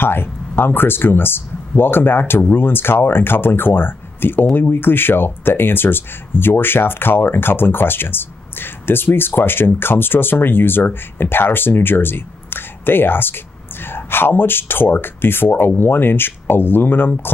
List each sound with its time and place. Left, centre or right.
0.0 s speech: left